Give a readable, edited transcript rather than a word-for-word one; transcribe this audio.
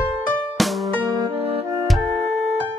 (no speech)